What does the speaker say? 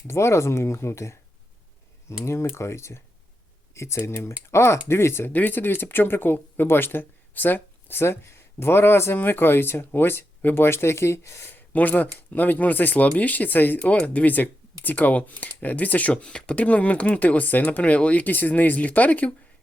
Два рази вимкнути. Не вмикаються. І цей не вмикається. А, дивіться, дивіться, дивіться, в чому прикол. Ви бачите. Все, все. Два рази вмикаються. Ось, ви бачите, який. Можна, навіть може цей слабіший, цей. О, дивіться, як цікаво. Дивіться, що потрібно вмикнути ось цей, наприклад, якийсь із ліхтариків.